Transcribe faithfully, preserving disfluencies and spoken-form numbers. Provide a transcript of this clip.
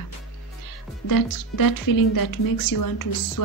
That, that feeling that makes you want to swallow.